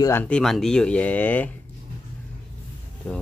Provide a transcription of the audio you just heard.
Yuk nanti mandi yuk ye. Tuh.